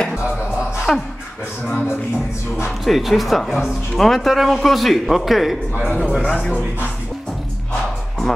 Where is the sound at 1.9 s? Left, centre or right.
Left.